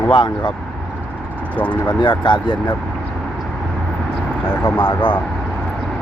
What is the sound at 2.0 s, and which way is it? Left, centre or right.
Speech, left.